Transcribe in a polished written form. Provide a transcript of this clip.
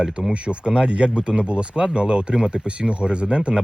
Тому що в Канаді, як би то не було складно, але отримати постійного резидента.